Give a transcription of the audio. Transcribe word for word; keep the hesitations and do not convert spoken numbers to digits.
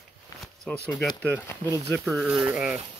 It's also got the little zipper or uh,